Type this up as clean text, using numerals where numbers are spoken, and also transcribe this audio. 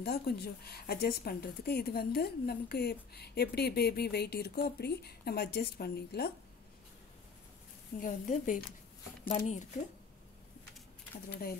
கொஞ்சம் அட்ஜஸ்ட் பண்ணுறதுக்கு. இது வந்து நமக்கு எப்படி பேபி வெயிட் இருக்கோ அப்படி நம்ம அட்ஜஸ்ட் பண்ணிக்கலாம். இங்கே வந்து பேபி பனி இருக்குது, அதோட.